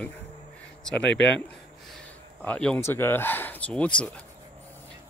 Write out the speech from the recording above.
在那边啊，用这个竹子。